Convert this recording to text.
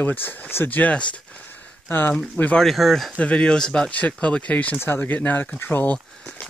I would suggest, we've already heard the videos about chick publications, how they're getting out of control.